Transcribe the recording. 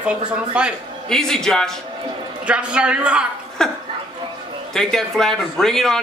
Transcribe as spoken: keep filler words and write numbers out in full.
Focus on the fight. Easy, Josh. Josh is already rocked. Take that flab and bring it on.